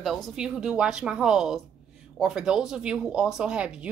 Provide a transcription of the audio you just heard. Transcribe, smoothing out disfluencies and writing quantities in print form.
Those of you who do watch my hauls, or for those of you who also have